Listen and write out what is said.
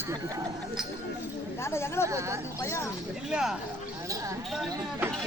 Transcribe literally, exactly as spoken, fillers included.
ஏன்டா எங்கடா போய் பையன்? இல்ல.